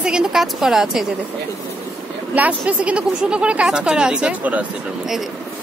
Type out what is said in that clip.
কিন্তু কাজ করা আছে, এই যে দেখুন ব্লাউজ পিসে কিন্তু খুব সুন্দর করে কাজ করা আছে। কাজ করা আছে এটার মধ্যে। এই যে।